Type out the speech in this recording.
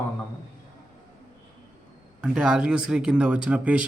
ఉన్నాము. అంటే ఆరోగ్యశ్రీ కింద వచ్చిన పేషెంట్.